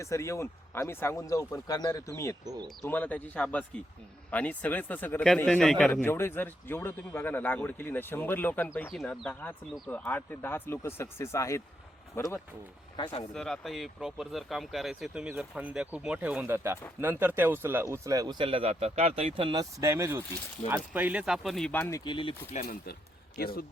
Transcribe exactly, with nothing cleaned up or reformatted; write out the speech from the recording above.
Sir येऊन आम्ही सांगून जाऊ, पण करणारे तुम्ही आहेत. हो. तुम्हाला त्याची शाबासकी. आणि सगळेच तसं करत नाही. करत नाही, करत नाही. शंभर- जेवढे जर जेवढं तुम्ही बघा ना लागवड केली ना, शंभर लोकांपैकी ना दहाच लोक, आठ ते दहाच लोक सक्सेस आहेत, बरोबर? हो. काय सांगतो? सर, आता हे प्रॉपर जर काम करायचंय, तुम्ही जर फांद्या खूप मोठ्या होऊन जाता, नंतर त्या उचला उचला उचलल्या जातात, का तर इथं नस डॅमेज होती. आज पहिलेच आपण ही बांधणी केलेली फुटल्यानंतर हे सुद्धा.